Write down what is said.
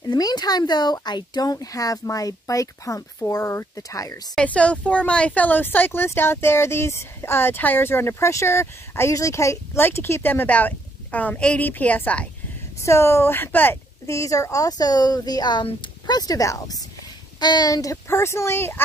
In the meantime, though, I don't have my bike pump for the tires. Okay, so for my fellow cyclists out there, these tires are under pressure. I usually like to keep them about 80 PSI. So, but these are also the Prestavalves. And personally,